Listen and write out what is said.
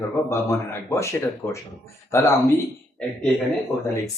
করবো বা মনে রাখবো সেটার কৌশল। তাহলে আমি একটি এখানে কবিতা লিখছি।